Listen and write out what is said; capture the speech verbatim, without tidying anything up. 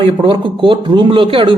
ఇప్పటి వరకు court room లోకి అడుగు.